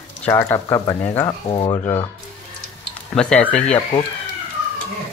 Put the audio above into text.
चाट आपका बनेगा। और बस ऐसे ही आपको।